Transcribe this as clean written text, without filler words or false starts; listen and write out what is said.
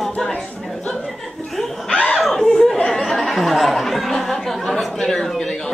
I hope Peter's getting all.